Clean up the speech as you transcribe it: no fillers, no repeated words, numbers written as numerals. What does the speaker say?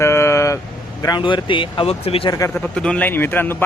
ग्राउंडवरती आवकचा विचार करता फक्त दोन लाईनी मित्रांनो.